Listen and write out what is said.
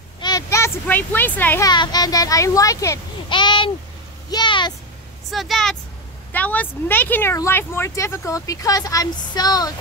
And that's a great place that I have, and that I like it. And yes, so that was making your life more difficult because I'm so